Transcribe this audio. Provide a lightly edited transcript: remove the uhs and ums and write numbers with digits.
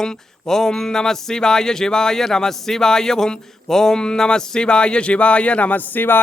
ஓம் நம சிவாய சிவாய நம சிவாய ஓம். ஓம் நம சிவாய சிவாய நம சிவாய.